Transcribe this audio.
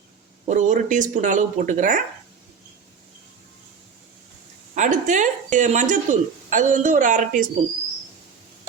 ஒரு டீஸ்பூன் அளவு போட்டுக்கிறேன். அடுத்து மஞ்சத்தூள், அது வந்து ஒரு அரை டீஸ்பூன்.